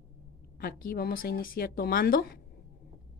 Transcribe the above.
Aquí vamos a iniciar tomando.